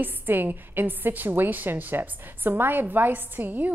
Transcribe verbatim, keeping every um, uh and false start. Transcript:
Wasting in situationships. So my advice to you